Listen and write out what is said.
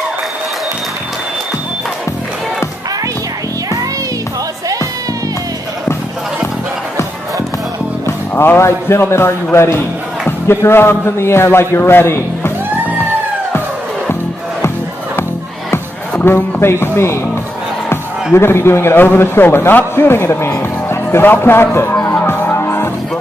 All right, gentlemen, are you ready? Get your arms in the air like you're ready. Groom, face me. You're going to be doing it over the shoulder, not shooting it at me, because I'll catch it.